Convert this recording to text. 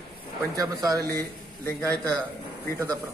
ಪಂಚಮಸಾಲಿ ಲಿಂಗಾಯತ ಪೀಠದ.